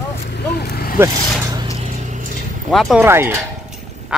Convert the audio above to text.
Wah. Kuat ora iki?